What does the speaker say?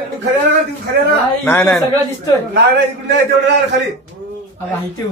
खाली आला का तिकडून खाली आला? नाही, नाही. सगळं दिसतोय. नाही नाही, इकडून नाही, तेवढं नाही खाली. माहिती.